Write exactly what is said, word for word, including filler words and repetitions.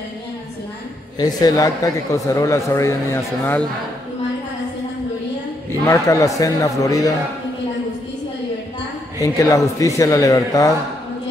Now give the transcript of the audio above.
Nacional. Es el acta que consagró la soberanía nacional y marca la senda florida. Y marca la senda florida en que la justicia y la libertad. En que la justicia y la libertad.